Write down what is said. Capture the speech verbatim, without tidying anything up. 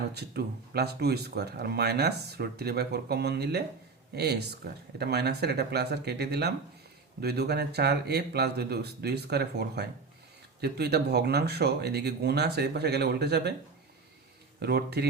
হচ্ছে two plus two square R minus root three by four common নিলে এ square. এটা মাইনাসের, এটা প্লাসের, কেটে দিলাম। দুই দুগুণে চার এ প্লাস দুই দুই স্কোয়ারে ফোর হয়। যেহেতু এটা ভগ্নাংশ, এদিকে গুণ আছে, এ পাশে গেলে উল্টে যাবে। Root three.